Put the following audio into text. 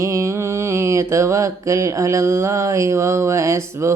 യതവക്കൽ അലല്ലാഹി വഹുവ ഹസ്ബുഹ്.